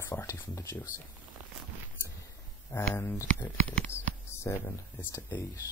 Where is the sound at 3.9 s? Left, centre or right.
Left.